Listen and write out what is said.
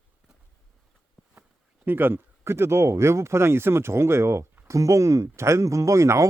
그러니까 그때도 외부 포장이 있으면 좋은 거예요. 분봉, 자연 분봉이.